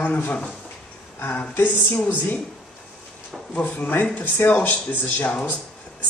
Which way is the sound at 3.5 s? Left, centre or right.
Left.